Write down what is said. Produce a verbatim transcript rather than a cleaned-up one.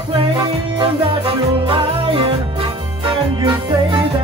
Saying that you're lying, and you say that.